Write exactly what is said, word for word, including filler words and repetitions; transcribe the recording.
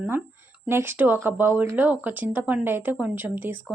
Next ఒక బౌల్లో ఒక చింతపండు అయితే కొంచెం తీసుకొని.